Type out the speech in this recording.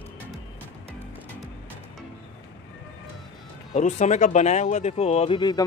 और उस समय का बनाया हुआ देखो अभी भी एकदम।